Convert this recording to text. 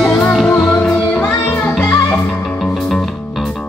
はもう見えないのかい。